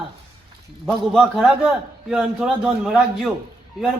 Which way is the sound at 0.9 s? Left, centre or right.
Centre.